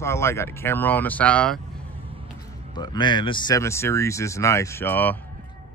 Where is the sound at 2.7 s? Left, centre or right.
Centre.